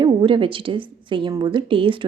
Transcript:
ஊற வச்சுட்டு செய்யும்போது டேஸ்ட்.